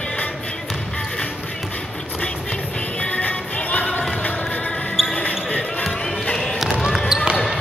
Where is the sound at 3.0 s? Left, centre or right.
Left.